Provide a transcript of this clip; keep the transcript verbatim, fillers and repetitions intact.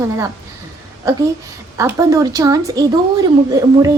சொல்லலாம். ஓகே, அப்போ அந்த ஒரு சான்ஸ் ஏதோ ஒரு முக முறை.